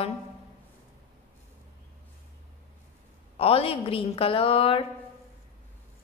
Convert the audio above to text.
Olive green color.